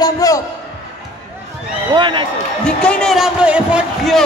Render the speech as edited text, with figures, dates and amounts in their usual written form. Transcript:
राम्रो, निकै नै राम्रो एफर्ट थियो।